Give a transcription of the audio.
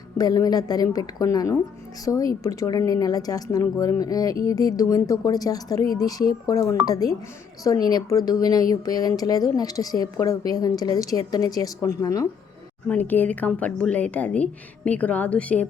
బెల్లం ఇలా తరిమి పెట్టుకున్నాను. సో ఇప్పుడు చూడండి నేను ఎలా చేస్తున్నాను. ఇది దువ్వెనతో కూడా చేస్తారు, ఇది షేప్ కూడా ఉంటుంది. సో నేను ఎప్పుడు దువ్వెన ఉపయోగించలేదు, నెక్స్ట్ షేప్ కూడా ఉపయోగించలేదు, చేత్తోనే చేసుకుంటున్నాను. మనకి ఏది కంఫర్టబుల్ అయితే అది. మీకు రాదు షేప్.